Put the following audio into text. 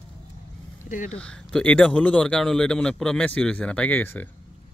তো এটা হলুদ হওয়ার কারণ হলো এটা মনে হয় পুরো মেসি রয়েছে না, পাইকে গেছে।